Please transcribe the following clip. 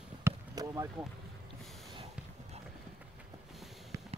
Boa, Maicon.